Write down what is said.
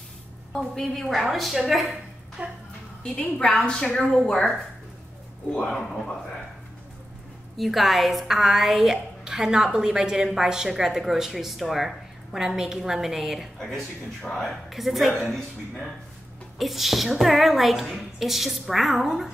Oh, baby, we're out of sugar. You think brown sugar will work? Ooh, I don't know about that. You guys, I cannot believe I didn't buy sugar at the grocery store when I'm making lemonade. I guess you can try. Because it's like any sweetener. It's sugar, like, it's just brown.